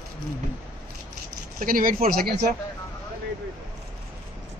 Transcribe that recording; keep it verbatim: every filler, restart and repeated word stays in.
Sir, can you wait for a second, sir?